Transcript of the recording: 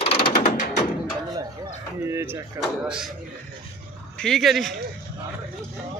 ये चेक कर लो बस। ठीक है जी।